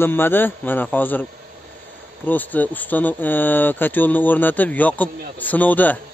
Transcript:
Qilinmadi. Mana hozir просто котёл ni o'rnatib, yoqib sinovda.